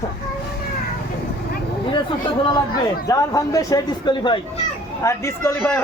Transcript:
ধীরে সুস্থ খোলা লাগবে, যার ভাঙবে সে ডিসকোয়ালিফাই, আর ডিসকোয়ালিফাই।